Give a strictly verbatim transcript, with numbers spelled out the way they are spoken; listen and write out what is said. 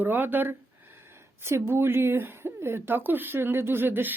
Радар цибулі, е, також не дуже дешеві.